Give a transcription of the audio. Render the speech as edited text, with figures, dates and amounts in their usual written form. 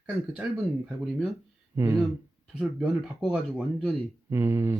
약간 그 짧은 갈고리면 얘는 붓을 면을 바꿔가지고 완전히.